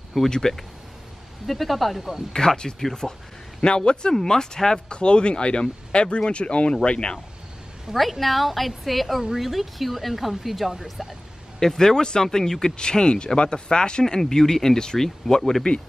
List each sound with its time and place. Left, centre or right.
0.3 s a woman's voice: centre
2.3 s speech: centre
7.9 s a woman's voice: centre
11.6 s speech: centre